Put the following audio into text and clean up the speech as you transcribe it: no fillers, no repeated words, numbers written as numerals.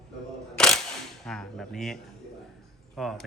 แบบนี้ ก็